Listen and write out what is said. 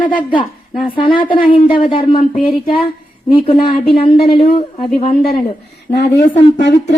దగ్గ నా సనాతన హైందవ ధర్మం పేరిట మీకు నా అభినందనలు, అభివందనలు. నా దేశం పవిత్ర.